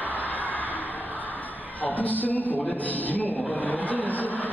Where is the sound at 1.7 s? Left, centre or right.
Left.